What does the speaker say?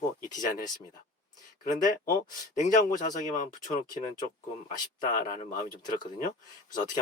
이 디자인을 했습니다. 그런데 냉장고 자석에만 붙여놓기는 조금 아쉽다라는 마음이 좀 들었거든요. 그래서 어떻게